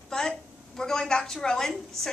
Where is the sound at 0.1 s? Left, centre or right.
Centre.